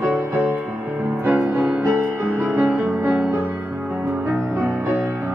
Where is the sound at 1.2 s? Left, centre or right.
Centre.